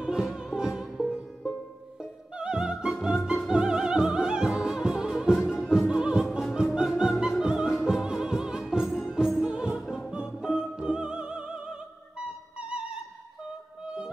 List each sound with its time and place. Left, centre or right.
0.0 s music: centre
7.0 s opera: centre
7.4 s music: centre
8.8 s music: centre
9.4 s music: centre
9.8 s music: centre
10.1 s music: centre